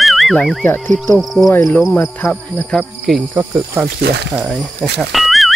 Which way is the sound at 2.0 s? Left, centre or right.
Left.